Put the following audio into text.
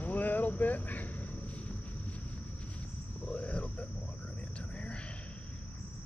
A little bit longer on the antenna here.